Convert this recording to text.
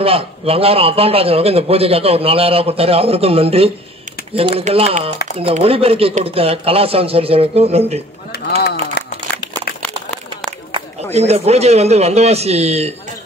வங்காரம் அப்பான்ராஜன் அவர்கள் இந்த பூஜைக்காக ஒரு 4000 ரூபாய் கொடுத்தாரு, அவருக்கும் நன்றி. எங்களுக்கெல்லாம் இந்த ஒளிபெருக்கி கொடுத்த கலாசான் சரிசனுக்கும் நன்றி. இந்த பூஜை வந்து வந்தவாசி.